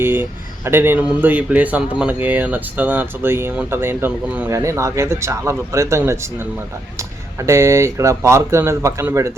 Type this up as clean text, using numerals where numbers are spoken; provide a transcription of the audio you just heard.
అంటే నేను ముందు ఈ ప్లేస్ అంత మనకి నచ్చుతుందా నచ్చదో ఏముంటుంది ఏంటి అనుకున్నాను, కానీ నాకైతే చాలా విపరీతంగా నచ్చింది అనమాట. అంటే ఇక్కడ పార్క్ అనేది పక్కన పెడితే.